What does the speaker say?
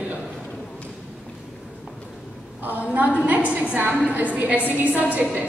Now the next exam is the SAT subject test.